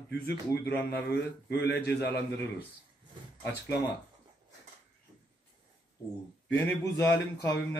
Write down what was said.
Düzüp uyduranları böyle cezalandırırız. Açıklama. Beni bu zalim kavimler.